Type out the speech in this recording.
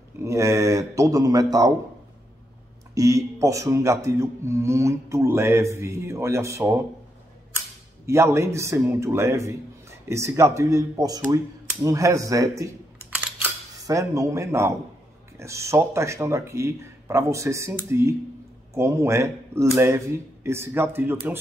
toda no metal e possui um gatilho muito leve, olha só. E além de ser muito leve, esse gatilho ele possui um reset fenomenal. É só testando aqui para você sentir como é leve esse gatilho. Eu tenho